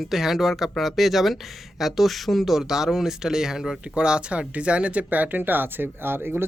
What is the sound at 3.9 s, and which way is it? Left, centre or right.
Speech, centre.